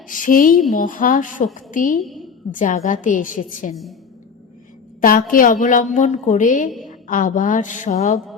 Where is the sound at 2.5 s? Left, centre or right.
Left.